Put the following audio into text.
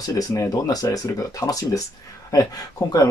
しいですね。どんな試合するか楽しみです。今回の